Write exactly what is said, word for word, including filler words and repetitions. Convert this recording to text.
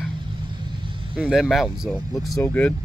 Mm, that mountains though looks so good.